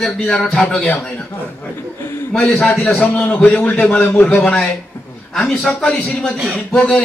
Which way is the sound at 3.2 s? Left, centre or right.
Left.